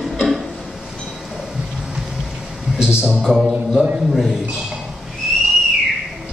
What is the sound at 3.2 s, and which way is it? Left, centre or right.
A man's voice, centre.